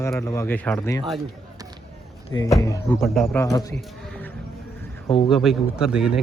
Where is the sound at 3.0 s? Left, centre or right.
Centre.